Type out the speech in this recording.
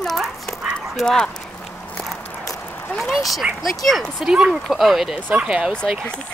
Not. You are. I'm a nation, like you. Is it even record? Oh, it is. Okay, I was like, is this